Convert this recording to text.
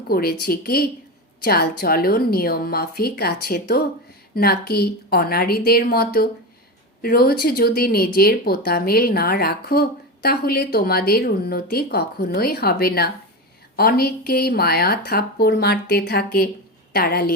করেছি কি? চালচলন নিয়ম মাফিক আছে তো, নাকি অনারীদের মতো? রোজ যদি নিজের পোতামেল না রাখো তাহলে তোমাদের উন্নতি কখনোই হবে না। অনেককেই মায়া থাপ্পড় মারতে থাকে, তারা।